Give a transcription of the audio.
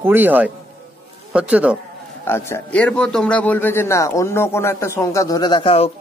20 হয়, হচ্ছে তো? আচ্ছা, এরপর তোমরা বলবে যে না, অন্য কোনো একটা সংখ্যা ধরে দেখা হোক।